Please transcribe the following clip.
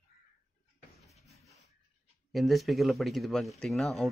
எந்த ஸ்பீக்கரில் படிக்குது பார்த்தீங்கன்னா.